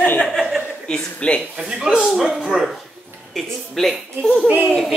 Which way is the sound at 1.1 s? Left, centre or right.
Left.